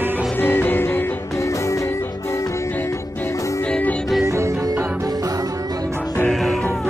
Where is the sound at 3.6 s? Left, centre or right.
Centre.